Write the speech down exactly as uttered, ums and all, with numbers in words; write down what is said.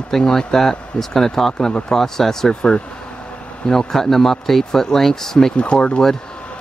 Something like that. He's kind of talking of a processor for, you know, cutting them up to eight foot lengths, making cordwood.